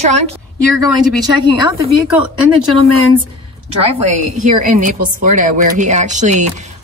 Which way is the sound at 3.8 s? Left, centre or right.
Centre.